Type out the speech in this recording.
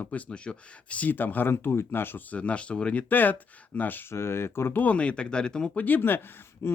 Написано, що всі там гарантують наш суверенітет, наш кордони і так далі, тому подібне.